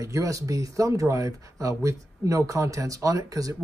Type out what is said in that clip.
USB thumb drive with no contents on it, because it